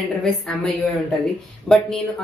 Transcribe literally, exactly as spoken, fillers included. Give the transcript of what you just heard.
Interface MIUI ఉంటుంది. But నేను.